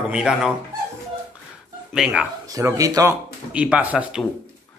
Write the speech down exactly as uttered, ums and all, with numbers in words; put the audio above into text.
Comida no. Venga, se lo quito y pasas tú.